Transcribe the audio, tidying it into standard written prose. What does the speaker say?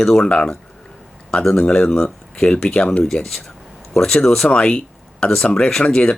അതുകൊണ്ടാണ് അത് നിങ്ങളെ ഒന്ന് കേൾപ്പിക്കാമെന്ന് വിചാരിച്ചത്. കുറച്ച് ദിവസമായി അത് സംപ്രേഷണം ചെയ്തിട്ട്.